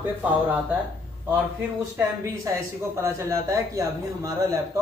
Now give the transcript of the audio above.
पे पावर आता है और फिर उस टाइम भी इस आईसी को पता चल जाता है कि अभी हमारा लैपटॉप।